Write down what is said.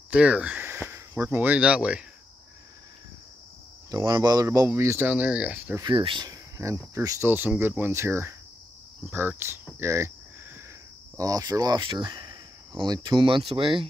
There. Work my way that way. Don't want to bother the bumblebees down there yet. They're fierce. And there's still some good ones here. In parts. Yay. Lobster, lobster. Only 2 months away.